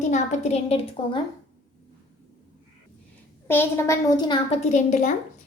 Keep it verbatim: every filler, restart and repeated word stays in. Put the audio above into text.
நாற்பத்தி ரெண்டு எடுத்துக்கோங்க. பேஜ் நம்பர் நூற்றி நாற்பத்தி ரெண்டில்.